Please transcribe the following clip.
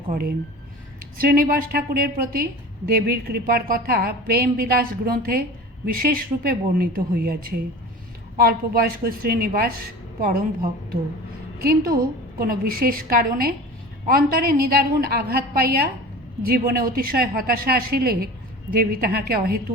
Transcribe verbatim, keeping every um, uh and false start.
করেন। শ্রীনিবাস ঠাকুরের প্রতি দেবীর কৃপার কথা প্রেম বিলাস গ্রন্থে বিশেষরূপে বর্ণিত হইয়াছে। অল্পবয়স্ক শ্রীনিবাস পরম ভক্ত, কিন্তু কোনো বিশেষ কারণে অন্তরে নিদারুণ আঘাত পাইয়া জীবনে অতিশয় হতাশা আসিলে দেবী তাহাকে অহেতুক।